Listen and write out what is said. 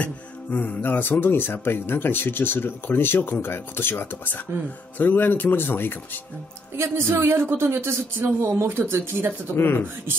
うん。だからその時にさ、やっぱり何かに集中する。これにしよう、今回、今年はとかさ。それぐらいの気持ちの方がいいかもしれない。逆にそれをやることによって、そっちの方をもう一つ気になったところも一